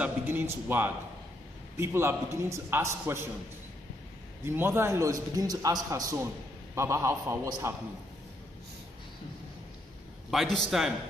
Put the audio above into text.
Are beginning to wag. People are beginning to ask questions. The mother-in-law is beginning to ask her son, "Baba, how far, what's happening?" By this time,